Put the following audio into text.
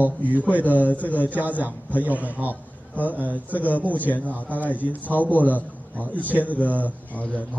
与会的这个家长朋友们哈，这个目前啊，大概已经超过了1000个人。